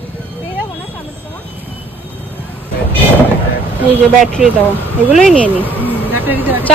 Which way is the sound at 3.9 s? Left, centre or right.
Centre.